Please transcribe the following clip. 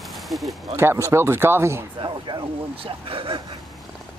Captain spilled his coffee. I got on one side.